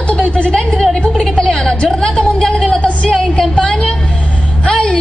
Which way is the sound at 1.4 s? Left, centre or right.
Centre.